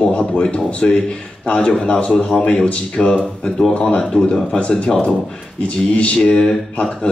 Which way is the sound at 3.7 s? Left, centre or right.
Left.